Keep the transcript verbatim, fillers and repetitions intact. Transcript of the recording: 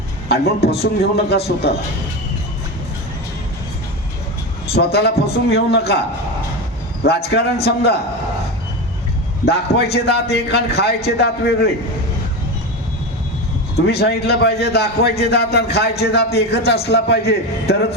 आणि म्हणून फसून घेऊ नका स्वतःला, स्वतःला फसून घेऊ नका. राजकारण समजा, दाखवायचे दात एक आणि खायचे दात वेगळे. तुम्ही सांगितलं पाहिजे, दाखवायचे दात आणि खायचे दात एकच असला पाहिजे तरच.